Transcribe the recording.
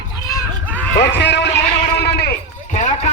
వచ్చే రౌండ్ మూడవ రౌండ్ అండి. కేక.